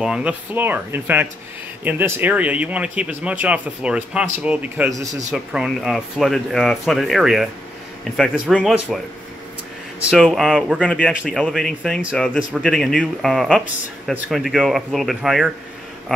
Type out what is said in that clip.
Along the floor. In fact, in this area, you want to keep as much off the floor as possible because this is a prone flooded area. In fact, this room was flooded. So we're going to be actually elevating things. We're getting a new UPS that's going to go up a little bit higher.